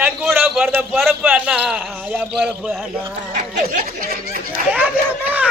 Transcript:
என் கூட பிறந்த பொறப்பு அண்ணா, என் பொறப்பு அண்ணா.